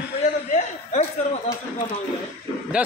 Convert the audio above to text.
रुपया तो दे। एक सरवा 10 रुपया मांग रहे। 10।